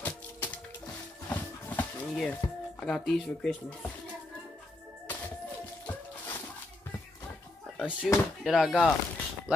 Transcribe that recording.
And yeah, I got these for Christmas. A shoe that I got.